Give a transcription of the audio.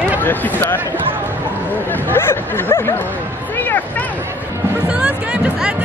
Yeah, she's tired. See your face. Priscilla's game just ended.